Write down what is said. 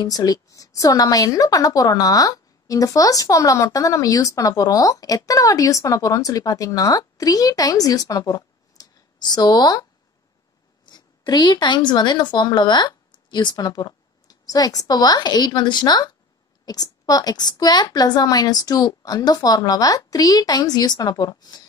சொல்லி. ஸோ நம்ம என்ன பண்ண போகிறோம்னா, இந்த ஃபர்ஸ்ட் ஃபார்முலா மட்டும் தான் நம்ம யூஸ் பண்ண போகிறோம். எத்தனை வாட்டி யூஸ் பண்ண போகிறோம்னு சொல்லி பார்த்தீங்கன்னா 3 டைம்ஸ் யூஸ் பண்ண போகிறோம். ஸோ 3 டைம்ஸ் வந்து இந்த ஃபார்முலாவை யூஸ் பண்ண போகிறோம். So X power 8 வந்துச்சுன்னா x square plus or minus 2 அந்த ஃபார்முலாவை 3 டைம்ஸ் யூஸ் பண்ண போகிறோம்.